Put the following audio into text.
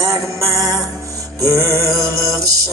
Like my girl of the.